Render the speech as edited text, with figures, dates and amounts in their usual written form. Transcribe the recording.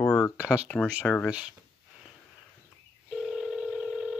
Customer service.